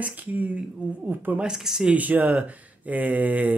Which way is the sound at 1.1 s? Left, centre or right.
Right.